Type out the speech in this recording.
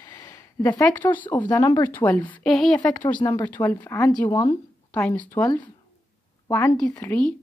The factors of the number 12. إيه هي factors number 12؟ عندي 1 times 12 وعندي 3.